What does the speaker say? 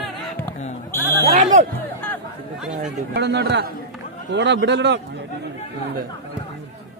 പോടാ, വിടലടാ.